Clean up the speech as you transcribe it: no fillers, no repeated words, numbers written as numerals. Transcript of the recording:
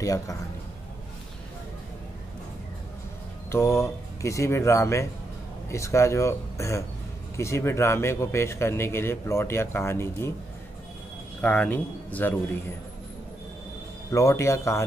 या कहानी। तो किसी भी ड्रामे, इसका जो किसी भी ड्रामे को पेश करने के लिए प्लॉट या कहानी की कहानी ज़रूरी है। प्लॉट या कहानी।